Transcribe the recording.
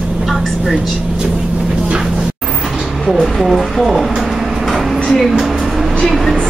Uxbridge. 444 2 Chingford.